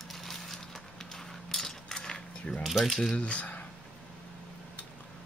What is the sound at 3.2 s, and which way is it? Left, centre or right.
Speech, left.